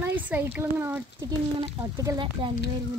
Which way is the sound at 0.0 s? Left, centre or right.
Centre.